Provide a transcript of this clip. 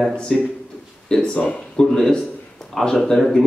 6 اقساط، كل قسط 10000 جنيه.